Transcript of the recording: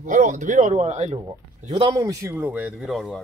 အဲ့တော့ တပည့်တော်တို့က အဲ့လိုပေါ့၊ ရိုးသားမှုမရှိဘူးလို့ပဲ တပည့်တော်တို့က။